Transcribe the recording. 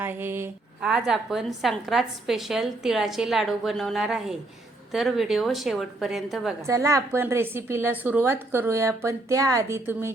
आहे. आज आपण संक्रांत स्पेशल तिळाचे लाडू बनवणार आहे, तर व्हिडिओ शेवटपर्यंत बघा. चला, आपण रेसिपीला सुरुवात करूया, पण त्याआधी तुम्ही